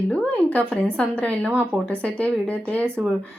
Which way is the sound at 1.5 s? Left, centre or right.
Right.